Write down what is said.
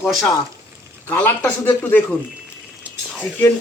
কষা, কালারটা শুধু একটু দেখুন, চিকেন।